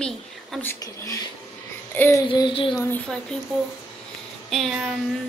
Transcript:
Me. I'm just kidding. There's just only 5 people, and.